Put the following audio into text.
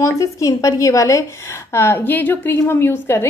कौन सी स्किन पर ये जो क्रीम हम यूज़ कर रहे हैं।